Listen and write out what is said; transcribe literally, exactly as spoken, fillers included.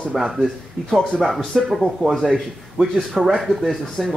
About this, he talks about reciprocal causation, which is correct if there's a single